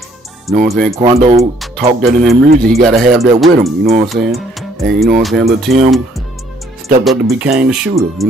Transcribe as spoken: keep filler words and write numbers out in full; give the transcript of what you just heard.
You know what I'm saying? Quando talked that in their music, he gotta have that with him. You know what I'm saying? And you know what I'm saying? Lil Tim stepped up to became the shooter. You